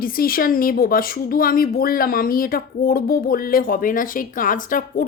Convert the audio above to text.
Decision নেব বা শুধু আমি বললাম আমি এটা করব বললে হবে না, সেই কাজটা।